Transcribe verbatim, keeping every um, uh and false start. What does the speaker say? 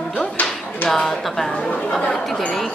र तपाईँहरू अब यति धेरै।